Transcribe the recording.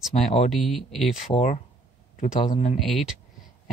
It's my Audi A4 2008.